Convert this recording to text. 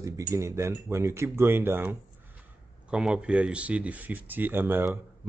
The beginning. Then when you keep going down, come up here, you see the 50 ml.